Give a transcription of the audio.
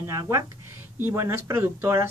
Anáhuac y bueno, es productora.